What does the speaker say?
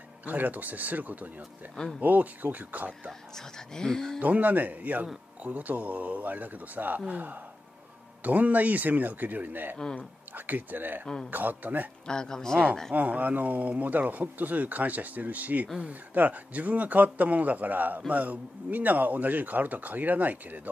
彼らと接することによって、大きく大きく変わった。そうだね。うん、どんなね、いや、こういうことはあれだけどさ、どんないいセミナー受けるよりね、はっきり言ってね、変わったね。ああ、かもしれない。もうだから本当そういう感謝してるし、だから自分が変わったものだから、まあ、みんなが同じように変わるとは限らないけれど。